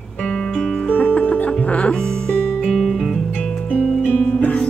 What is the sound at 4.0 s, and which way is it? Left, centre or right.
Music, left.